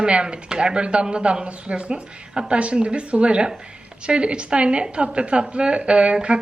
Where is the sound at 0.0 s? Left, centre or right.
Right.